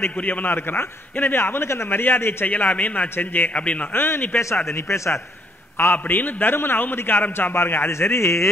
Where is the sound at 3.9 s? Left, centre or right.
Left.